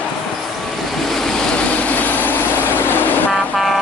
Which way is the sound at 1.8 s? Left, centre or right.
Left.